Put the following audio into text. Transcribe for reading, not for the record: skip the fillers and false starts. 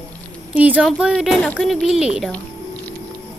Ni sampai dah nak kena bilik dah.